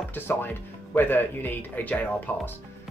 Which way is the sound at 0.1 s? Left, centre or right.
Left.